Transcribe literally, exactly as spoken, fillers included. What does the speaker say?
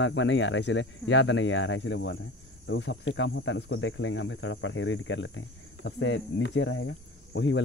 में नहीं आ रहा है, इसलिए याद नहीं आ रहा है, इसलिए बोल रहे हैं। तो वो सबसे कम होता है उसको देख लेंगे, हम भी थोड़ा पढ़ाई रीड कर लेते हैं, सबसे नीचे रहेगा वही वाला।